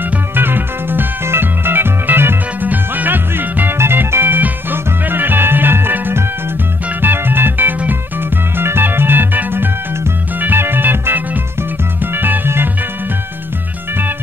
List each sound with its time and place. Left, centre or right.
0.4 s music: right